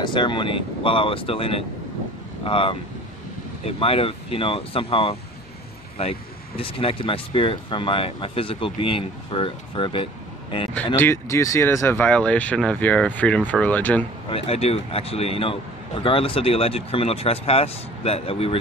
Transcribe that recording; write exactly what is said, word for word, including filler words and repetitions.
Ceremony while I was still in it, um, it might have, you know, somehow like disconnected my spirit from my, my physical being for, for a bit. And I know Do you, do you see it as a violation of your freedom for religion? I, I do, actually. You know, regardless of the alleged criminal trespass that, that we were